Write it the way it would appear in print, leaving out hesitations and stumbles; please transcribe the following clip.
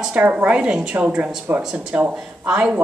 Start writing children's books until I